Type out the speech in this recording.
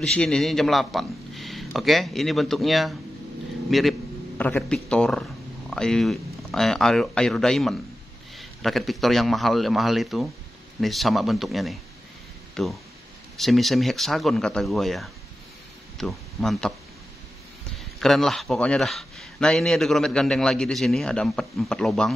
Di sini ini jam 8. Oke, ini bentuknya mirip raket Victor Aero Diamond. Raket Victor yang mahal mahal itu. Ini sama bentuknya nih. Tuh. Semi-semi heksagon kata gua ya. Tuh, mantap. Keren lah pokoknya dah. Nah, ini ada grommet gandeng lagi di sini, ada empat lubang.